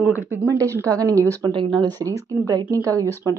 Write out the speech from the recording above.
உங்களுக்கு பிக்மெண்டேஷனுக்காக நீங்கள் யூஸ் பண்ணுறீங்கனாலும் சரி, ஸ்கின் பிரைட்னிங்காக யூஸ் பண்ணுறீங்க.